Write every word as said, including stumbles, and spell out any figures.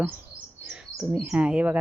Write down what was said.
तुम्ही. हां, हे बघा.